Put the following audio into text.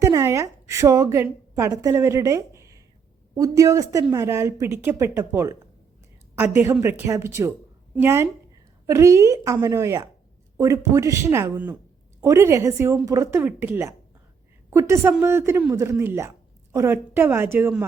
ായ ഷോഗൺ പടത്തലവരുടെ ഉദ്യോഗസ്ഥന്മാരാൽ പിടിക്കപ്പെട്ടപ്പോൾ അദ്ദേഹം പ്രഖ്യാപിച്ചു, ഞാൻ റീ അമനോയ ഒരു പുരുഷനാകുന്നു. ഒരു രഹസ്യവും പുറത്തുവിട്ടില്ല, കുറ്റസമ്മതത്തിന് മുതിർന്നില്ല. ഒരൊറ്റ വാചകം.